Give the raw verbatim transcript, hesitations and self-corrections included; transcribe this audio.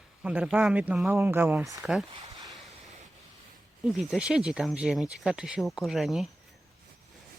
Oderwałam jedną małą gałązkę i widzę, siedzi tam w ziemi. Ciekawe, czy się ukorzeni.